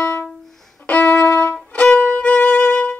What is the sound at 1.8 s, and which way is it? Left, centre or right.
Music, left.